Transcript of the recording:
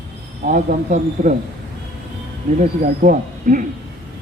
आज आमचा मित्र निलेश गायकवाड.